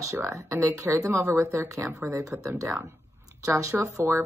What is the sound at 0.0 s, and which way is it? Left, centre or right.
Speech, right.